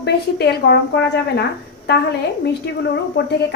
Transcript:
বেশি তেল গরম করা যাবে না, তাহলে মিষ্টিগুলোর উপর থেকে।